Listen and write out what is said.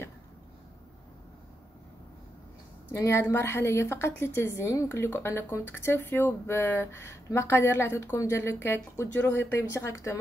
يعني هذه المرحلة هي فقط للتزيين، يمكن لكم انكم تكتفيوا بالمقادير اللي عطيتكم ديال الكيك وديروه يطيب directement.